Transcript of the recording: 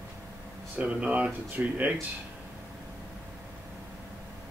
7-9 to 3-8.